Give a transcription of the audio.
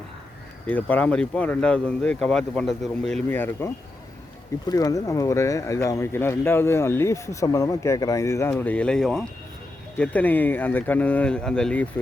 இதை பராமரிப்போம். ரெண்டாவது வந்து கவாத்து பண்ணுறதுக்கு ரொம்ப எளிமையாக இருக்கும். இப்படி வந்து நம்ம ஒரு இதை அமைக்கணும். ரெண்டாவது லீஃப் சம்மந்தமாக கேட்குறாங்க. இதுதான் அதோடைய இலையும். எத்தனை அந்த கணு அந்த லீஃப்.